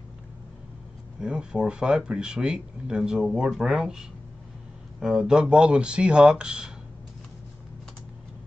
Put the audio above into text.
Yeah, 4 or 5, pretty sweet. Denzel Ward, Browns. Doug Baldwin, Seahawks.